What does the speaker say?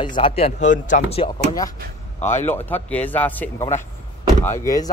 Giá tiền hơn 100 triệu các bác nhá. Đấy, nội thất ghế da xịn các bác này. Đấy, ghế da.